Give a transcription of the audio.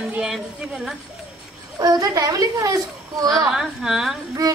دی ایں دسی پہلاں۔ اوئے، اوہ تے ٹائم لکھیا ہویا سکول دا؟ ہاں ہاں۔ وی۔